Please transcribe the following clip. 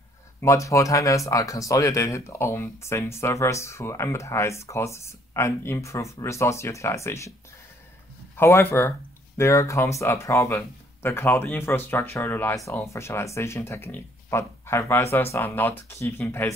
Multiple tenants are consolidated on the same servers to amortize costs and improve resource utilization. However, there comes a problem. The cloud infrastructure relies on virtualization technique, but hypervisors are not keeping pace.